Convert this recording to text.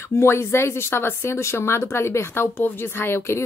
Moisés estava sendo chamado para libertar o povo de Israel. Queridos,